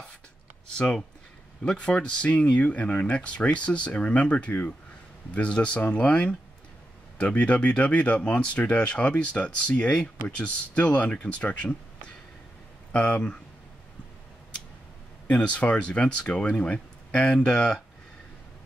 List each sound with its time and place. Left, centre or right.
1.6 s speech: centre
12.9 s speech: centre
15.5 s speech: left
17.2 s speech: centre